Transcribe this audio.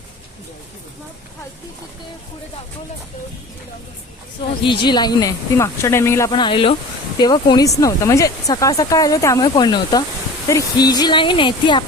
So ही जी line आहे ती मागच्या टायमिंगला आपण आलेलो तेव्हा कोणीच नव्हतं, म्हणजे सकाळ सकाळ आलो त्यामुळे कोण नव्हतं. तर ही जी लाईन आहे ती.